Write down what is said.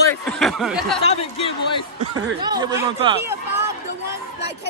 Stop it, kid boys. Kid boys on top. Kia 5, the one like.